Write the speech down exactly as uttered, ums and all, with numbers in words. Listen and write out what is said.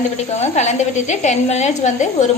கலந்து விட்டுக்கோங்க. கலந்து விட்டுட்டு டென் மினிட்ஸ் வந்து ஒரு